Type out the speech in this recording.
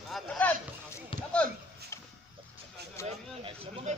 Tapon.